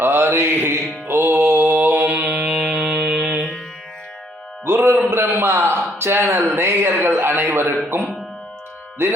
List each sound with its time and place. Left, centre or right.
0.0 s mantra: right
4.6 s music: right
5.1 s a man's voice: right